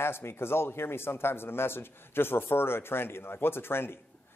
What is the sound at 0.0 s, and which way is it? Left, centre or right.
A man's voice, left.